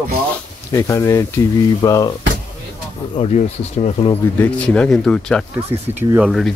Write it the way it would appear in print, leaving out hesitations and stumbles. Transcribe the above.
এখানে টিভি বা audio system এখনো অবধি দেখছি না, কিন্তু 4টে সিসিটিভি অলরেডি।